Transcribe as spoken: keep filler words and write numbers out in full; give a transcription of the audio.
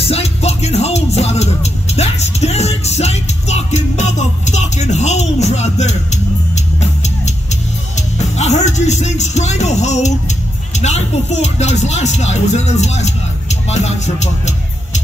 Saint fucking Holmes right there. That's Derek Saint fucking motherfucking Holmes right there. I heard you sing Stranglehold night before. That was last night. Was it? That was last night. My nights are fucked up.